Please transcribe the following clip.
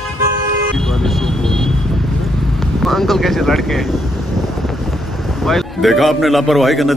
College Sopore. Uncle कैसे लड़के हैं भाई। देखा आपने लापरवाही का।